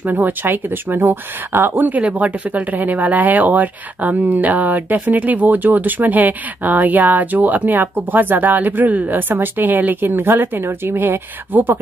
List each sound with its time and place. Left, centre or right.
0.0 s speech: right